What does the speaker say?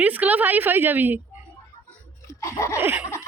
Disqualify হয়ে যাবি।